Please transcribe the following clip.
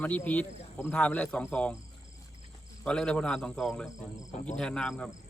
มาที่พีทผมทานไปแรกสองซอง ตอนแรกเลยผมทานสองซองเลย ผมกินแทนน้ำครับ